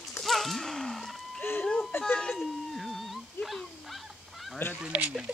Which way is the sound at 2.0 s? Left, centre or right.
Left.